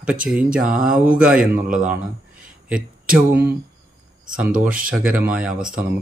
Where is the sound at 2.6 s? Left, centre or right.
Centre.